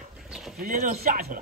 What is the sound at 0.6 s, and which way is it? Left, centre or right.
Speech, right.